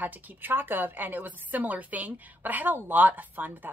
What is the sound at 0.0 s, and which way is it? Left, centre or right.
A woman's voice, right.